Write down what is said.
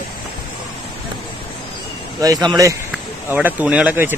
Guys, നമ്മള് അവിടെ തുണികളൊക്കെ വെച്ചിട്ട്.